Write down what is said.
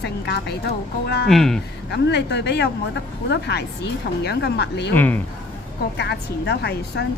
性價比都好高啦。咁你對比有冇得好多牌子同樣嘅物料，個價錢都係相。